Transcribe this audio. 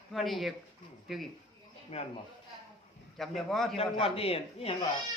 งวดนี้อีก ถืกอีก แม่นบ่ จำได้บ่ที่ จังงวดนี้อีหยังล่ะ